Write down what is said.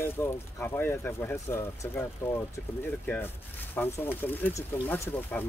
또 가봐야 되고 해서 제가 또 지금 이렇게 방송을 좀 일찍 좀 마쳐볼까 합니다.